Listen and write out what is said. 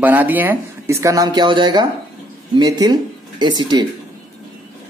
बना दिए हैं। इसका नाम क्या हो जाएगा, मेथिल एसीटेट।